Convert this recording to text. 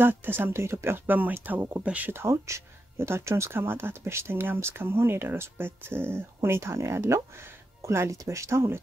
ተሰምተው ኢትዮጵያ ውስጥ በማይታወቁ በሽታዎች ህይወታቸውን እስከ ማጣት፣ በሽተኛም እስከ መሆን የደረሱበት ሁኔታ ነው ያለው። ኩላሊት በሽታ ሁለቱ።